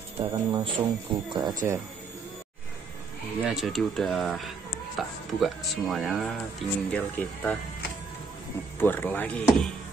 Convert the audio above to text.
Kita akan langsung buka aja. Ya, jadi udah tak buka semuanya, tinggal kita ngebor lagi.